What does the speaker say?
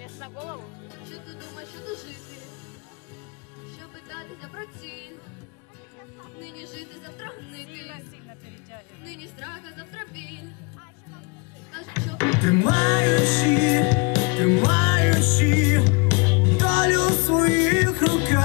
На голову. Що ти думаєш, що то жити, що питатися про ціль, нині жити, завтра гнити, нині страх, а завтра біль. Кажуть, що Тримаючи, тримаючи долю в своїх руках.